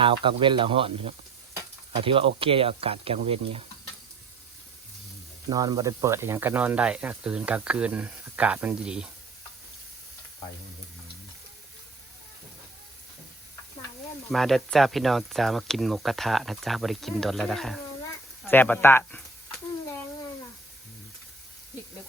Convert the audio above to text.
าว กลางเว็นละฮ้อนพี่น้อง ก็ถือว่าโอเค อากาศกลางเว็นอยู่ นอนบ่ได้เปิดอิหยังก็นอนได้นะ กลางคืนอากาศมันดี ไปให้มันเฮ็ดมัน มาเด้อจ้าพี่น้องจ้า มากินหมูกระทะนะจ้า บ่ได้กินโดนแล้วนะคะ แซ่บบ่ตะ แดงเลยนะ พริกใน